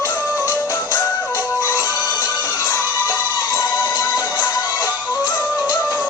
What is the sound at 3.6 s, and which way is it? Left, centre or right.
Music, centre.